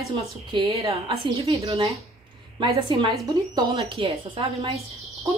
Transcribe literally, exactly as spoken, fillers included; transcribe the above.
Uma suqueira, assim, de vidro, né? Mas assim, mais bonitona que essa, sabe? Mas como